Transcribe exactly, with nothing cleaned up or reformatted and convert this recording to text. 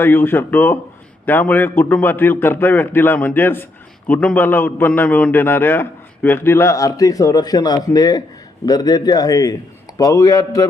येऊ शकतो. त्यामुळे कुटुंबातील कर्ता व्यक्तीला, म्हणजेच कुटुंबाला उत्पन्न मिळवून देणाऱ्या व्यक्तीला आर्थिक संरक्षण असणे गरजेचे आहे. पाहूयात तर.